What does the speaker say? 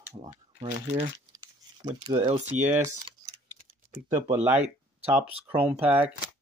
Hold on, right here. Went to the LCS. Picked up a light Topps Chrome pack.